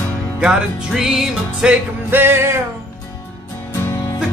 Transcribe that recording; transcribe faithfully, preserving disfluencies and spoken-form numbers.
Got a dream, I'll take 'em there. The